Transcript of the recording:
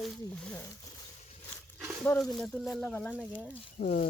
বড় গুলো তুললে ভালো লাগে।